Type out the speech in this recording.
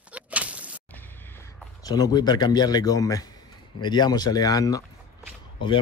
Sono qui per cambiare le gomme. Vediamo se le hanno.